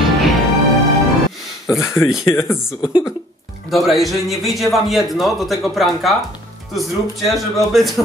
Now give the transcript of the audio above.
Jezu. Dobra, jeżeli nie wyjdzie wam jedno do tego pranka, to zróbcie, żeby obydwa.